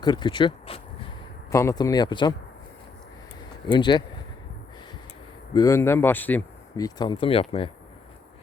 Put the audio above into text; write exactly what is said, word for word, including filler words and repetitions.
kırk üçü tanıtımını yapacağım. Önce bir önden başlayayım. Bir ilk tanıtım yapmaya.